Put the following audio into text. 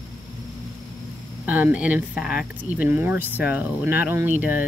And in fact, even more so, not only